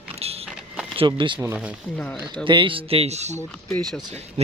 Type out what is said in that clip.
24 মনে হয়। না, এটা 23, 23। সম্ভবত 23 আছে।